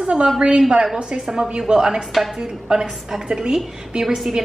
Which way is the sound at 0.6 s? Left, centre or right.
Right.